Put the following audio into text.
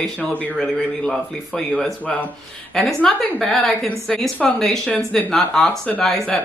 Will be really, really lovely for you as well. And it's nothing bad I can say. These foundations did not oxidize at